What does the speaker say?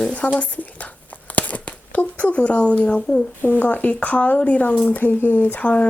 사봤습니다. Taupe brown이라고 뭔가 이 가을이랑 되게 잘